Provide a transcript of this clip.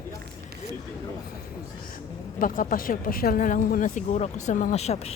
Baka pasyal-pasyal na lang muna siguro ako sa mga shop.